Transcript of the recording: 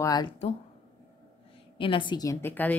Alto en la siguiente cadena.